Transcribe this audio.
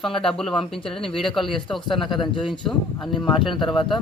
డబ్బులు పంపించాలంటే నేను వీడియో కాల్ చేస్తే ఒకసారి నాకు అతను చూపించు అని మాట్లాడిన తర్వాత.